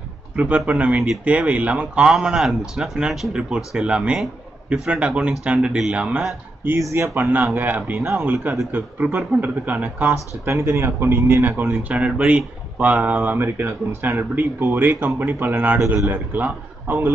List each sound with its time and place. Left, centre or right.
0.4 s a man's voice: centre
8.0 s speech: right
8.7 s speech: right
10.4 s a man's voice: right